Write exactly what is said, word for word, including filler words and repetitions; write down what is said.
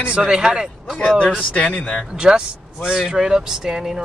So they had it closed. Look At, they're just standing there. Just Way. Straight up standing.